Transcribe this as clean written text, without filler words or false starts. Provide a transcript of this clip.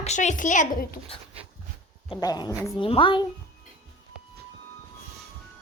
Так що исследую тут. Тебе я не знімаю.